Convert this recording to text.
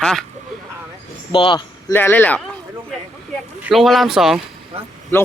ฮะ บอแล่นเลยแหล้ว ลงพระราม2ลง